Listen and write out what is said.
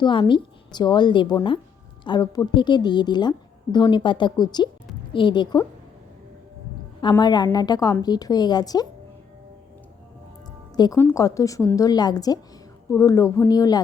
আমি জল দেব না। আর ওপর থেকে দিয়ে দিলাম ধনে পাতা কুচি। এই দেখুন, আমার রান্নাটা কমপ্লিট হয়ে গেছে। দেখুন কত সুন্দর লাগছে, পুরো লোভনীয়।